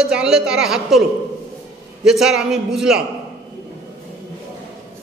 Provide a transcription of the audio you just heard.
জানলে তারা হাত তোলো যে স্যার আমি বুঝলাম।